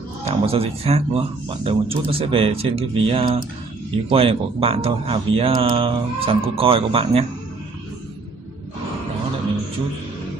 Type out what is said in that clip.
Tạo một giao dịch khác đúng không? Bạn đợi một chút nó sẽ về trên cái ví quay này của các bạn thôi, ví sàn KuCoin của bạn nhé. Đó, đợi mình một chút.